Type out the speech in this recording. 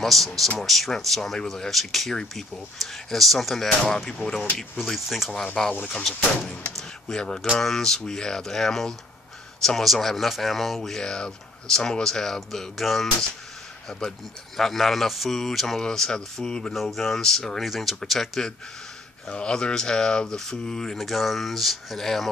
Muscle, some more strength, so I'm able to actually carry people. And it's something that a lot of people don't really think a lot about when it comes to prepping. We have our guns, we have the ammo. Some of us don't have enough ammo. Some of us have the guns, but not enough food. Some of us have the food but no guns or anything to protect it. Others have the food and the guns and ammo.